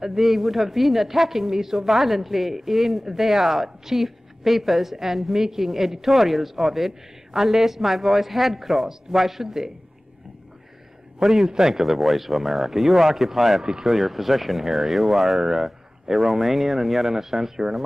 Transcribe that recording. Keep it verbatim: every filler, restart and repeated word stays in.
They would have been attacking me so violently in their chief papers and making editorials of it unless my voice had crossed. Why should they? What do you think of the Voice of America? You occupy a peculiar position here. You are uh, a Romanian, and yet in a sense you're an American.